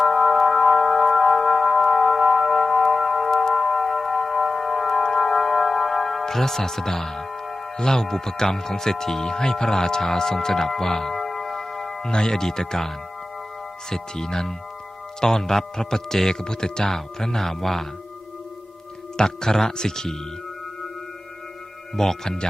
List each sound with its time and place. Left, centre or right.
0.0 s music: centre
7.8 s speech: centre
13.9 s speech: centre
19.1 s speech: centre
21.9 s speech: centre